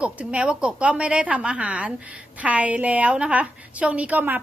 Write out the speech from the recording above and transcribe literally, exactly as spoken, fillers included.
กบถึงแม้ว่ากบก็ไม่ได้ทำอาหารไทยแล้วนะคะ ช่วงนี้ก็มา